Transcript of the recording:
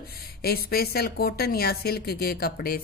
एक special cotton या silk के कपड़े।